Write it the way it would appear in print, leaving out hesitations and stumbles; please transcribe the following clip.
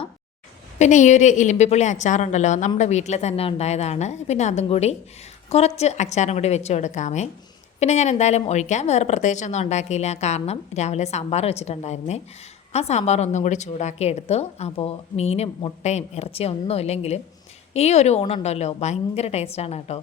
പിന്നെ ഈ ഒരു ഇലിമ്പിപ്പുളി അച്ചാറുണ്ടല്ലോ, നമ്മുടെ വീട്ടിൽ തന്നെ ഉണ്ടായതാണ്. പിന്നെ അതും കൂടി കുറച്ച് അച്ചാറും കൂടി വെച്ച് കൊടുക്കാമേ. പിന്നെ ഞാൻ എന്തായാലും ഒഴിക്കാൻ വേറെ പ്രത്യേകിച്ചൊന്നും ഉണ്ടാക്കിയില്ല. കാരണം രാവിലെ സാമ്പാർ വെച്ചിട്ടുണ്ടായിരുന്നേ. ആ സാമ്പാർ ഒന്നും കൂടി ചൂടാക്കി എടുത്തു. അപ്പോൾ മീനും മുട്ടയും ഇറച്ചിയും ഒന്നും ഇല്ലെങ്കിലും ഈ ഒരു ഊണുണ്ടല്ലോ ഭയങ്കര ടേസ്റ്റാണ് കേട്ടോ.